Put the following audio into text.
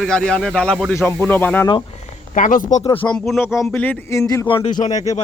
গাড়ি আনে, ডালা বডি সম্পূর্ণ বানানো, কাগজপত্র সম্পূর্ণ complete, engine condition একেবারে।